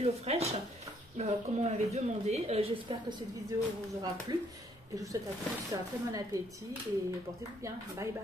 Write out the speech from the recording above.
HelloFresh, comme on m'avait demandé. J'espère que cette vidéo vous aura plu. Et je vous souhaite à tous un très bon appétit et portez-vous bien. Bye bye.